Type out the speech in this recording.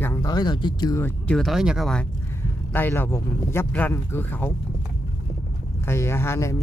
Gần tới thôi chứ chưa tới nha các bạn. Đây là vùng giáp ranh cửa khẩu. Thì hai anh em.